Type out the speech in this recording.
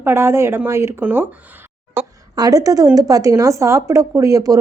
படாத இடமா இருக்கணும். அடுத்தது வந்து பார்த்திங்கன்னா சாப்பிடக்கூடிய பொருள்.